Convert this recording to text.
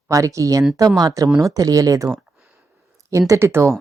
వారికి ఎంత మాత్రమును తెలియలేదు. ఇంతటితో.